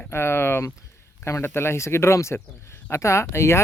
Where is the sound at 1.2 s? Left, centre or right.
Left.